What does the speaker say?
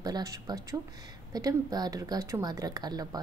እንዳይበላሽባችሁ በደንብ አድርጋችሁ ማድረቅ አለባችሁ።